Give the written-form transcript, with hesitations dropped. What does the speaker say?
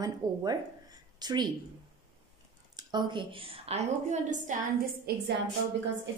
Over 3. Okay, I hope you understand this example because it's